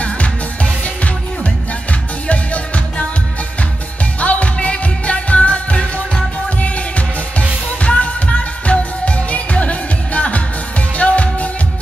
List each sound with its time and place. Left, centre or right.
0.0 s music: left
4.2 s music: left